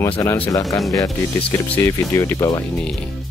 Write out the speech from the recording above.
Pemesanan silahkan lihat di deskripsi video di bawah ini.